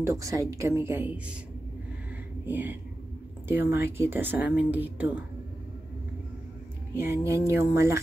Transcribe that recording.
Bundok side kami, guys. Yan. Ito yung makikita sa amin dito. Yan yung malaki.